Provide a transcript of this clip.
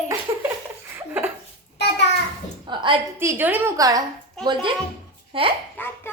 આજ તિજોરી મુકાળા બોલજે. હે.